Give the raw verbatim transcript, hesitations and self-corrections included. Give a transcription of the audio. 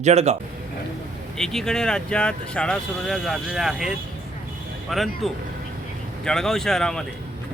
जळगाव. एकीकडे राज्यात शाळा सुरू झालेल्या आहेत, परंतु जळगाव शहरामध्ये.